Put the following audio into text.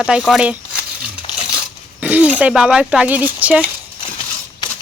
তাই করে, তাই বাবা একটু আগিয়ে দিচ্ছে।